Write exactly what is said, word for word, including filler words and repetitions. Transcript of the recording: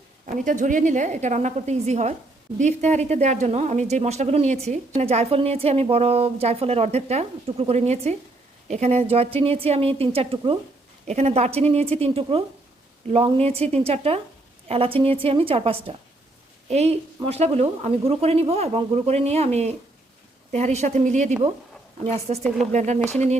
পানিটা ঝরিয়ে নিলে এটা রান্না করতে ইজি হয়। বিফ তেহারিতে দেওয়ার জন্য আমি যে মশলাগুলো নিয়েছি, এখানে জায়ফল নিয়েছি আমি বড় জায়ফলের অর্ধেকটা টুকরো করে নিয়েছি। এখানে জয়ত্রী নিয়েছি আমি তিন চার টুকরো, এখানে দারচিনি নিয়েছি তিন টুকরো, লং নিয়েছি তিন চারটা, এলাচি নিয়েছি আমি চার পাঁচটা। এই মশলাগুলো আমি গুঁড়ো করে নিব এবং গুঁড়ো করে নিয়ে আমি তেহারির সাথে মিলিয়ে দিব। আমি আস্তে আস্তে এগুলো ব্লেন্ডার মেশিনে নিয়ে।